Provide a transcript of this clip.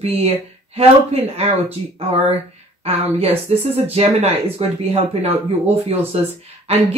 Be helping out, or yes, this is a Gemini is going to be helping out you Ophiuchus and